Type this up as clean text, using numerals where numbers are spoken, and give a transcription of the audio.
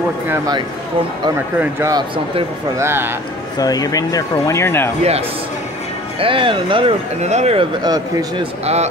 Working at my current job, so I'm thankful for that. So you've been there for 1 year now? Yes. And another occasion is